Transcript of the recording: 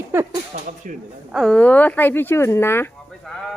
กับชื่นเลยนะ เออ ใส่พี่ชื่นนะ ไปซะ